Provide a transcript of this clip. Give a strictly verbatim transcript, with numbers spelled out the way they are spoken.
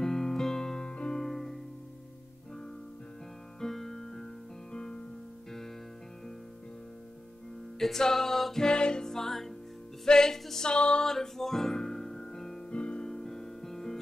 It's okay to find the faith to saunter forward.